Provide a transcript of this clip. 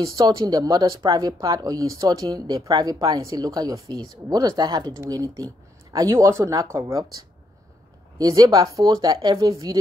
Insulting the mother's private part or you insulting the private part and say, look at your face. What does that have to do with anything? Are you also not corrupt? Is it by force that every video